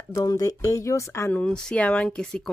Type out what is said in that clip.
Donde ellos anunciaban que si